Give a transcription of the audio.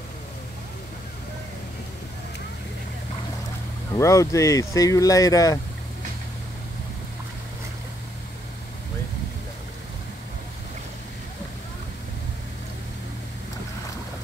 Rosie, see you later.